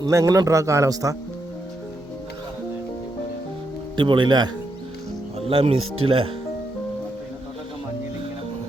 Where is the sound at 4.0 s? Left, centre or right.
Right.